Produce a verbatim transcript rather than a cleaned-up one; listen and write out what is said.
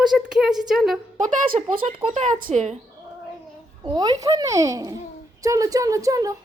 প্রসাদ খেয়ে আসি, চলো। কোথায় আছে প্রসাদ? কোথায় আছে? ওইখানে। চলো চলো চলো।